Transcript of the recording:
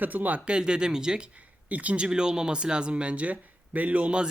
Katılma hakkı elde edemeyecek. İkinci bile olmaması lazım bence. Belli olmaz.